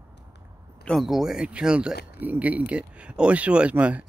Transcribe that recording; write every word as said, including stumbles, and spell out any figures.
Dog away, chill that you can get, you can get. I always saw it as my.